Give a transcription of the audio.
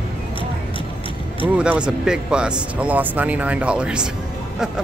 Ooh, that was a big bust. I lost $99.